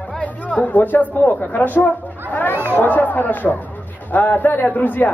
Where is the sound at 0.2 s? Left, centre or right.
Left.